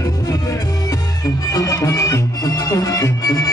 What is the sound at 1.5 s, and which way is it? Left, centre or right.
Music, left.